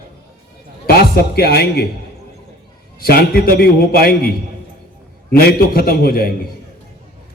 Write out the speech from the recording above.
Pass सबके आएंगे, शांति तभी हो पाएंगी, नहीं तो खत्म हो जाएंगी.